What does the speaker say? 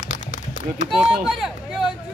Berarti foto. Kepada Dewan.